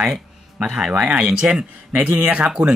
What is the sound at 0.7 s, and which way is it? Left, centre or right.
Speech, centre.